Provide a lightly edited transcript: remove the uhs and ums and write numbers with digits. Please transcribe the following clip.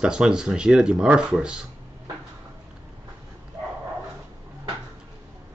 Estações estrangeiras de maior força.